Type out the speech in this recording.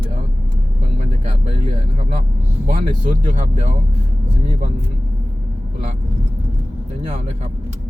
เดี๋ยวเบิ่งบรรยากาศไปเรื่อยนะครับเนาะบ้านได้สุดอยู่ครับ เดี๋ยวสิมีบอล พุละ ยาวๆเลยครับ